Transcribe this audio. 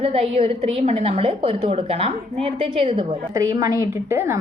ഈ ഒരു 3 മണി നമ്മൾ കൊരുത്ത് കൊടുക്കണം, നേരത്തെ ചെയ്തതുപോലെ. 3 മണി ഇട്ടിട്ട്.